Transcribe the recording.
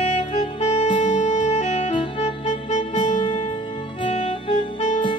(no speech)